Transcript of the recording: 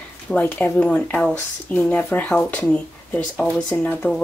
Like everyone else, you never helped me. There's always another way.